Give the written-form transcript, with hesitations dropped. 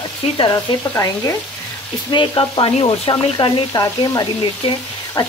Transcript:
अच्छी तरह से पकाएंगे। इसमें 1 कप पानी और शामिल कर लें ताकि हमारी मिर्चें।